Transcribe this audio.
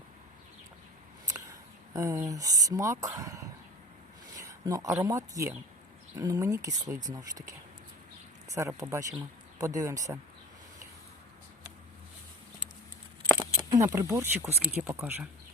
Смак, ну, аромат є. Ну, мені кислить знову ж таки. Зараз побачимо, подивимося. На приборчику скільки покаже.